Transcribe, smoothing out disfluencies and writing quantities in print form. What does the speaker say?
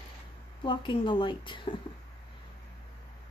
Blocking the light.